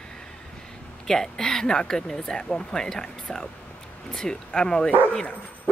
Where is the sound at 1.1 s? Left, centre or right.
Centre.